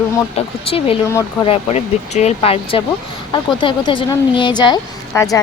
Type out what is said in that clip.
মঠটা ঘুরছি, বেলুড় মঠ ঘোরার পরে ভিক্টোরিয়াল পার্ক যাব। আর কোথায় কোথায় যেন নিয়ে যায় তা জানি।